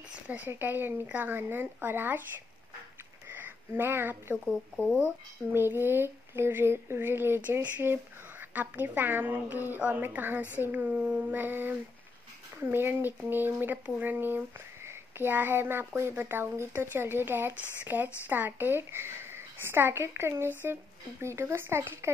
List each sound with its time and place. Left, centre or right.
0.1 s a sound: right
0.5 s speech: right
3.3 s speech: right
4.7 s speech: centre
5.5 s speech: right
7.6 s speech: right
12.7 s a child's voice: right